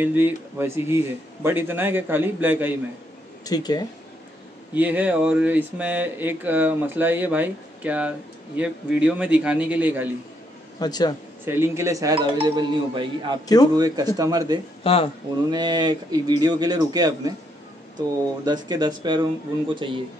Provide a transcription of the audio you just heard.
भी वैसी ही है, बट इतना है कि खाली ब्लैक आई में है। ठीक है। ये है। और इसमें एक मसला ये भाई, क्या ये वीडियो में दिखाने के लिए खाली, अच्छा, सेलिंग के लिए शायद अवेलेबल नहीं हो पाएगी। आपके थ्रू एक कस्टमर थे, हाँ, उन्होंने वीडियो के लिए रुके अपने, तो 10 के 10 पेयर उनको चाहिए।